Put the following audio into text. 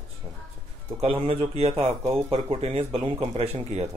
अच्छा। तो कल हमने जो किया था आपका वो percutaneous balloon compression किया था।